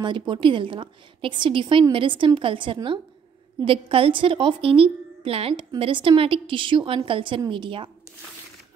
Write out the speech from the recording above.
மாதிரி போட்டு இது எழுதலாம். Next define meristem கல்ச்சர்னா the culture of any plant meristematic tissue and culture media.